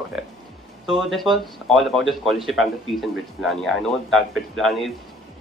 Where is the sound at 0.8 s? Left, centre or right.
Centre.